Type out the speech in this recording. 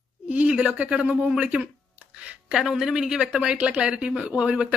ഈ ഇതിലൊക്കെ കടന്നു പോകുമ്പോഴേക്കും, കാരണം ഒന്നിനും എനിക്ക് വ്യക്തമായിട്ടുള്ള ക്ലാരിറ്റിയും ഒരു വ്യക്തമായിട്ടുള്ള.